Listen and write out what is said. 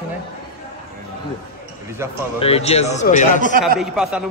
Né? Ele já falou. Perdi as esperanças. Acabei de passar no